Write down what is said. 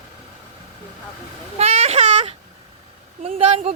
ฮ่าฮ่ามึงโดนกู